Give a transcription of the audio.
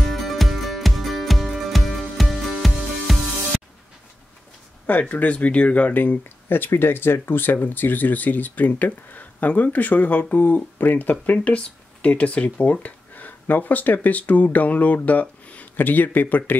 Hi, today's video regarding HP DeskJet 2700 series printer. I'm going to show you how to print the printer status report. Now first step is to download the rear paper tray.